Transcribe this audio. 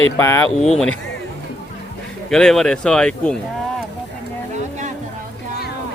ปลาอูหมดนี่ ก็เลยว่าได้ซอยกุ้ง จ้าบ่เป็นหยังจ้าจ้า